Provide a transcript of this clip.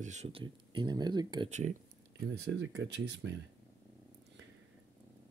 Сутрин и не ме закачай, и не се закачай с мене.